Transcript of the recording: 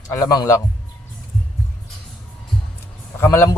Alamang lang. Saka malambot.